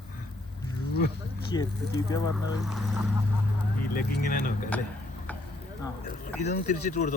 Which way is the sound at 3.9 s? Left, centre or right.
Left.